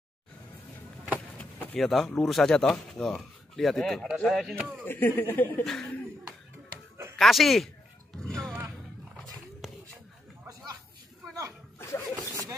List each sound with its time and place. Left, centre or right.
1.4 s door: left
1.8 s speech: centre
4.8 s speech: left
5.6 s speech: centre
7.2 s a sound: centre
11.8 s zipper: left